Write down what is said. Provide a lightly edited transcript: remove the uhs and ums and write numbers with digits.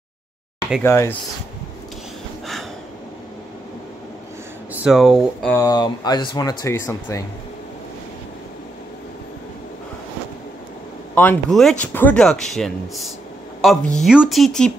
Hey guys. So, I just want to tell you something. On Glitch Productions of UTT.